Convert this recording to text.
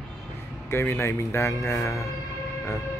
Cây này mình đang.